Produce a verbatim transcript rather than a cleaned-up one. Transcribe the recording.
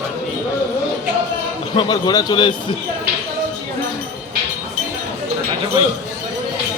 আমার ঘোড়া চলে এসেছে।